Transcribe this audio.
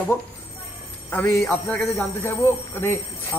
আমি আপনার কাছে জানতে চাইবো, মানে।